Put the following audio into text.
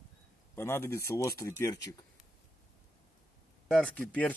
Понадобится острый перчик. Болгарский перчик.